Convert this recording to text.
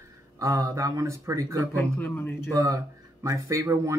That one is pretty good. Pink lemonade. But my favorite one.